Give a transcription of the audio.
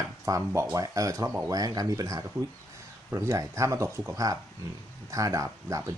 ความเบาะแว้งทะเลาะเบาะแว้งการมีปัญหากับผู้ใหญ่ถ้ามาตกสุขภาพ ถ้าดาบเป็น